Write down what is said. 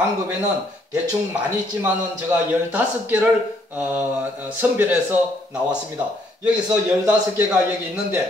방법에는 대충 많이 있지만은 제가 15개를 선별해서 나왔습니다. 여기서 15개가 여기 있는데.